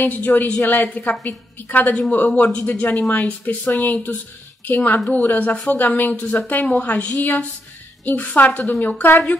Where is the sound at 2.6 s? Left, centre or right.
Left.